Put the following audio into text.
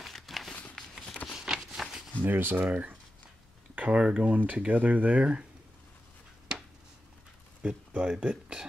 And there's our car going together there, bit by bit.